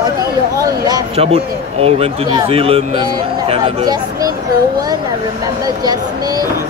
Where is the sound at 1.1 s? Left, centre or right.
Right.